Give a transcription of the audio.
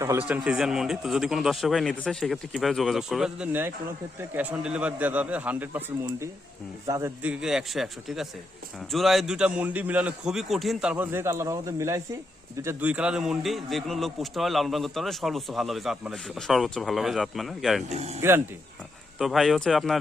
Holstein Friesian মুন্ডি। তো যদি কোনো দর্শক ভাই নিতে চায় সেক্ষেত্রে কিভাবে যোগাযোগ করবে? যদি নেয় কোনো ক্ষেত্রে cash on delivery দেওয়া যাবে, 100% মুন্ডি, যাদের দিকে 100 100, ঠিক আছে। জোড়ায় দুইটা মুন্ডি মিলানো খুবই কঠিন, তারপর যে আল্লাহর রহমতে মিলাইছি দুইটা দুই কালারের মুন্ডি, যে কোনো লোক পুষতে পারবে, লালন পালন করতে পারবে, সর্বোচ্চ ভালো হবে জাত মানের দিকে, সর্বোচ্চ ভালো হবে জাত মানে গ্যারান্টি। গ্যারান্টি। তো ভাই হচ্ছে আপনার।